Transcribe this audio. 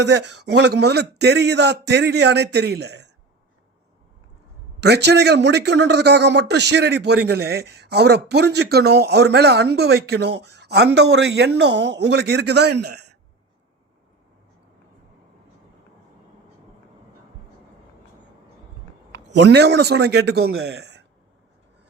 உங்களுக்கு முதல்ல தெரியுதா தெரியலையானே தெரியல. பிரச்சனைகள் முடிக்கணுன்றதுக்காக மட்டும் ஷீரடி போறீங்களே, அவரை புரிஞ்சுக்கணும், அவர் மேலே அன்பு வைக்கணும், அந்த ஒரு எண்ணம் உங்களுக்கு இருக்குதா என்ன? ஒன்னே ஒன்று சொல்றேன் கேட்டுக்கோங்க.